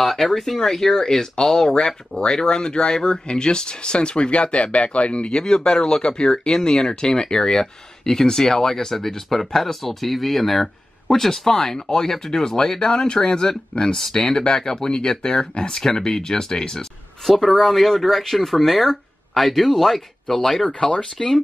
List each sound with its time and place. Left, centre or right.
0.0 s speech: centre; by 5.3 s left
5.3 s speech: left
20.9 s speech: left